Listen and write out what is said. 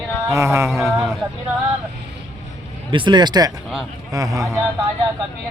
ಹಾಂ ಹಾಂ ಹಾಂ ಹಾಂ ಬಿಸಿಲಿಗೆ ಅಷ್ಟೇ. ಹಾಂ ಹಾಂ ಹಾಂ.